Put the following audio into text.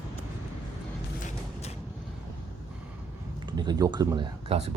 ตัวนี้ก็ยกขึ้นมาเลย 90